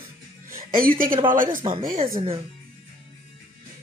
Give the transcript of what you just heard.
And you thinking about like, that's my man's in them.